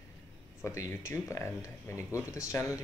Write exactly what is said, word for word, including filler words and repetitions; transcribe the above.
for the YouTube, and when you go to this channel,